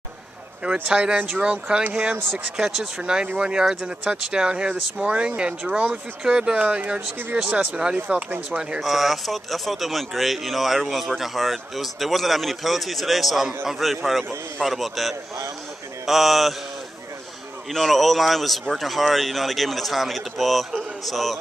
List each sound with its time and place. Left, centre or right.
0.8 s speech: centre
8.8 s speech: centre
17.6 s speech: centre